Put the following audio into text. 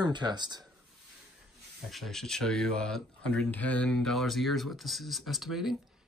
Test. Actually, I should show you $110 a year is what this is estimating.